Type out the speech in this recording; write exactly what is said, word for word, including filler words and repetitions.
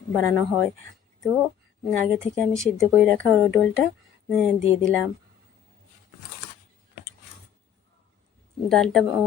বানানো হয়। তো আগে থেকে আমি সিদ্ধ করে রাখা অড়হর ডালটা দিয়ে দিলাম। ডালটা।